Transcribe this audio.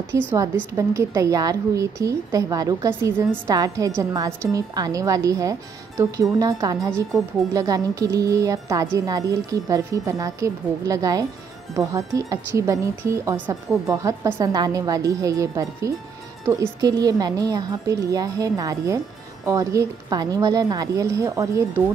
ही स्वादिष्ट बन के तैयार हुई थी। त्योहारों का सीज़न स्टार्ट है, जन्माष्टमी आने वाली है, तो क्यों ना कान्हा जी को भोग लगाने के लिए आप ताज़े नारियल की बर्फ़ी बना के भोग लगाएं। बहुत ही अच्छी बनी थी और सबको बहुत पसंद आने वाली है ये बर्फ़ी। तो इसके लिए मैंने यहाँ पे लिया है नारियल, और ये पानी वाला नारियल है और ये 2